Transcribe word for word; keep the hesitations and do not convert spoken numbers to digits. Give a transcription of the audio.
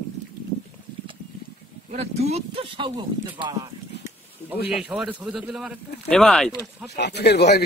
ওরা দুধ তো সব হতে পারা। এই সবাই ছবি তুলতে আমার। এ ভাই সাপের ভয়।